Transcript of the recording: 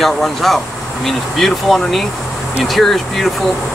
Out runs out. I mean, it's beautiful underneath. The interior is beautiful.